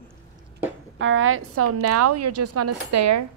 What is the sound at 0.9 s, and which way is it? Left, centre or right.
A woman's voice, right.